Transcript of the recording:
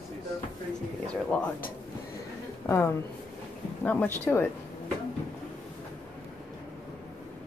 These are locked. Not much to it.